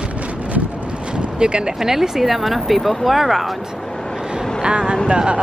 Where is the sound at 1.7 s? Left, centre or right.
Centre.